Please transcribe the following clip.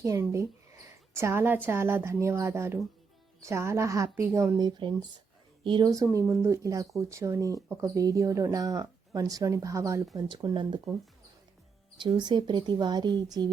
అండి. చాలా చాలా ధన్యవాదాలు. చాలా హ్యాపీగా ఉంది ఫ్రెండ్స్, ఈరోజు మీ ముందు ఇలా కూర్చొని ఒక వీడియోలో నా మనసులోని భావాలు పంచుకున్నందుకు. చూసే ప్రతి వారి జీవితం.